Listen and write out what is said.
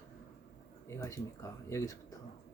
이해가십니까? 여기서부터.